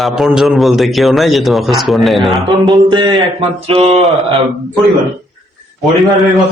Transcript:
আপনজন বলতে কেউ নাই যে তোমার খোঁজ খবর নেয় নাই? আপন বলতে একমাত্র পরিবারের কথা।